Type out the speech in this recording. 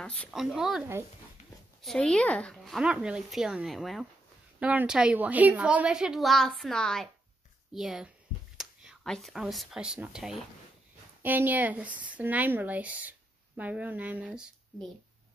On holiday. So yeah, I'm not really feeling that well. I'm not going to tell you what happened He vomited last night. Yeah. I was supposed to not tell you. And yeah, this is the name release. My real name is Ned.